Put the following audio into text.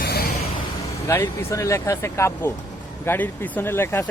গাড়ির পিছনে লেখা আছে কাব্য, গাড়ির পিছনে লেখা আছে।